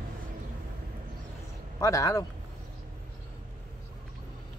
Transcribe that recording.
Quá đã luôn.